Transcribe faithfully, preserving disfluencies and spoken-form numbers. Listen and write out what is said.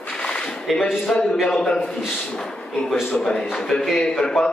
E ai magistrati dobbiamo tantissimo in questo paese, perché per quanto